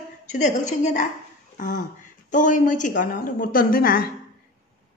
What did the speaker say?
Chú để câu trước nhất đã. À, tôi mới chỉ có nó được một tuần thôi mà.